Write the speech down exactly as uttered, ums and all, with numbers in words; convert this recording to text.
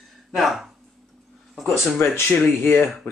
Now, I've got some red chili here.